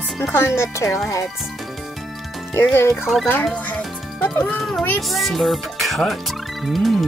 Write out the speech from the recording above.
I'm calling the turtle heads. You're gonna call them? Turtle heads. What they call? Slurp cut.